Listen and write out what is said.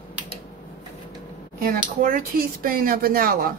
And a quarter teaspoon of vanilla.